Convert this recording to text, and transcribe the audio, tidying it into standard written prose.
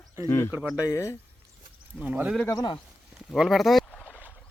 ఇక్కడ పడ్డాయి. మనం వాళ్ళు పెడతావా?